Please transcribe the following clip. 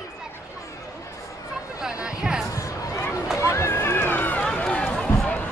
Something like that, yeah.